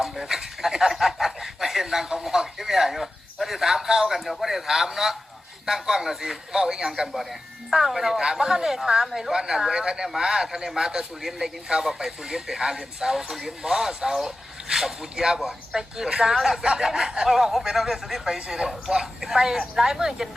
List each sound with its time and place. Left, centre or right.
0.0 s chuckle: centre
4.3 s speech: centre